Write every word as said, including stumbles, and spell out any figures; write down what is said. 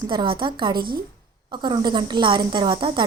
తర్వాత కడిగి ఒక రెండు గంటలు ఆరిన తర్వాత.